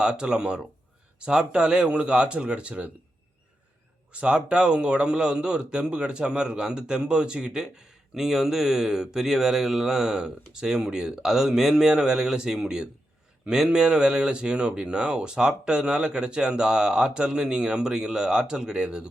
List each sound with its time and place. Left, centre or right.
0.0 s speech: right
4.1 s speech: right